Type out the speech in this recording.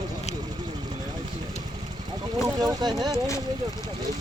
એવું કઈ છે?